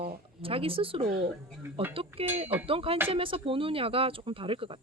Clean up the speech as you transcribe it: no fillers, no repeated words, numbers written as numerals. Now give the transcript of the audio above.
자기 스스로 어떻게 어떤 관점에서 보느냐가 조금 다를 것 같아요.